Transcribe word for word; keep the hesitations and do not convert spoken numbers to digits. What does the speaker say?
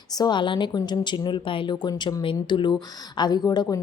So అలానే కొంచెం చిన్నులపాయలు, కొంచెం మెంతులు అవి కూడా కొంచెం.